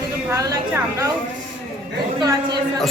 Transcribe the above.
ভালো লাগছে, আমরাও যুক্ত আছি এর সঙ্গে।